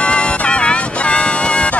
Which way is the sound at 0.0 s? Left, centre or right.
Left.